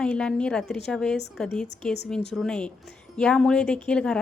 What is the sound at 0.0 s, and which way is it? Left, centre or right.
A woman's voice, centre.